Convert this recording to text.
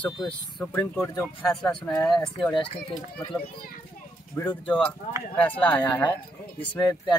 Supreme court जो फैसला सुनाया है SC और ST के मतलब विरुद्ध जो फैसला आया है, इसमें।